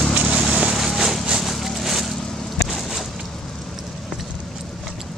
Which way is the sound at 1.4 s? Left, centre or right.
Centre.